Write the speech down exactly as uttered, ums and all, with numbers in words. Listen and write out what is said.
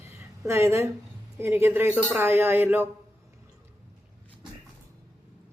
അതായത് എനിക്കിത്രയൊക്കെ പ്രായമായല്ലോ.